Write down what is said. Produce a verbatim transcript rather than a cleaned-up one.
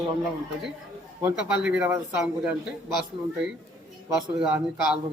దూరంలో ఉంటుంది. బొంతపల్లి వీరభద్ర స్వామి గుడి అంటే బస్సులు ఉంటాయి, బస్సులు కానీ కార్లు.